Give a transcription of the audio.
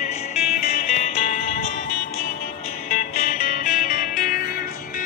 (no speech)